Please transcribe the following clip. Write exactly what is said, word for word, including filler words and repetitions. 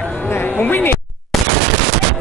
ผมวิ่งหนี